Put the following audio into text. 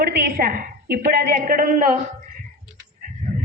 తీసా. ఇప్పుడు అది ఎక్కడుందో.